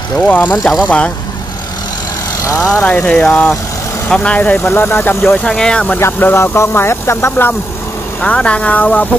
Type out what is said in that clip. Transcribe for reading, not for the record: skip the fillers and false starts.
Vũ mến chào các bạn. Ở đây thì hôm nay thì mình lên trồng dừa Sa Nghe, mình gặp được con MF185 đó, đang phun.